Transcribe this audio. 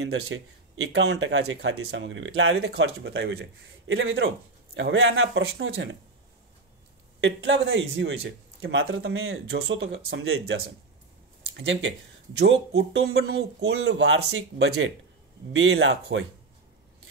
અંદર છે, 51% છે ખાદ્ય સામગ્રી. એટલે આ રીતે ખર્ચ બતાવ્યો છે. એટલે મિત્રો, હવે આના પ્રશ્નો છે ને એટલા બધા ઇઝી હોય છે કે માત્ર તમે જોશો તો સમજાઈ જ જશે. જેમ કે જો કુટુંબનું કુલ વાર્ષિક બજેટ 2 લાખ હોય.